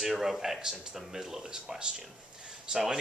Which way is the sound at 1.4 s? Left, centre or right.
Right.